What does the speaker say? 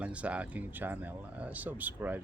Lang sa aking channel, subscribe.